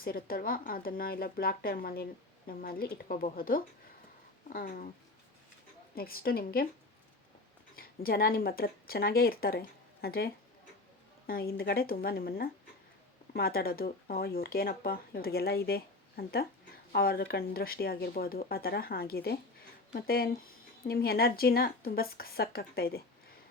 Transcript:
ಇರುತ್ತಲ್ವ, ಅದನ್ನು ಇಲ್ಲ ಬ್ಲಾಕ್ ಟರ್ಮಲ್ಲಿ ನಮ್ಮಲ್ಲಿ ಇಟ್ಕೋಬಹುದು. ನೆಕ್ಸ್ಟು ನಿಮಗೆ ಜನ ನಿಮ್ಮ ಹತ್ರ ಚೆನ್ನಾಗೇ ಇರ್ತಾರೆ, ಆದರೆ ಹಿಂದ್ಗಡೆ ತುಂಬ ನಿಮ್ಮನ್ನು ಮಾತಾಡೋದು, ಇವ್ರಿಗೇನಪ್ಪ, ಇವ್ರಿಗೆಲ್ಲ ಇದೆ ಅಂತ ಅವರ ಕಣ್ದೃಷ್ಟಿ ಆಗಿರ್ಬೋದು, ಆ ಥರ ಆಗಿದೆ. ಮತ್ತು ನಿಮ್ಮ ಎನರ್ಜಿನ ತುಂಬ ಸಕ್ಕಾಗ್ತಾಯಿದೆ.